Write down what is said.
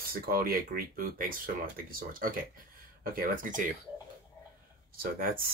The quality at Greekboo. Thanks so much. Thank you so much. Okay, let's continue. So that's